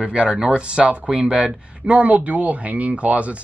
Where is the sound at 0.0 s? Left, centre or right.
Centre.